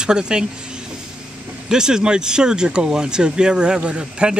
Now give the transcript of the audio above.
Sort of thing. This is my surgical one, so if you ever have an appendix